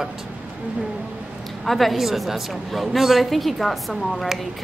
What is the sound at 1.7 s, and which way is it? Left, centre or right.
A woman's voice, centre.